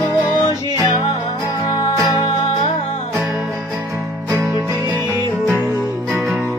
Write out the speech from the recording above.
लिपटी हुई।